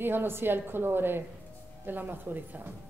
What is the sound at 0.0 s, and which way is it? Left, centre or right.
A woman's voice, right.